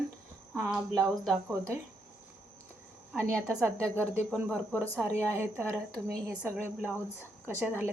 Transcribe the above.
Blouse दाखवते. आणि आता सध्या गर्दी पण भरपूर सारी आहे, तर तुम्ही हे सगळे ब्लाऊज कसे झाले?